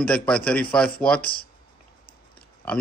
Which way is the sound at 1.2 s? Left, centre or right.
Left.